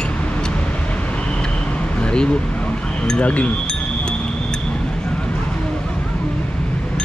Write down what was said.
5.000 daging.